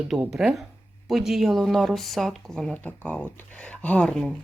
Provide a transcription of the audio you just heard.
Добре подіяло на розсадку, вона така от гарну.